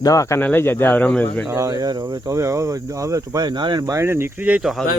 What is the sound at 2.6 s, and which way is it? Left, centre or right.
Speech, right.